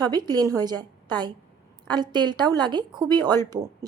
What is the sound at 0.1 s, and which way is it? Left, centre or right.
A woman's voice, centre.